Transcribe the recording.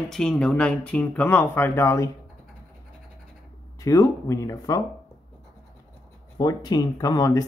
19, no 19. Come on, $5. 2, we need a 4. 14, come on. This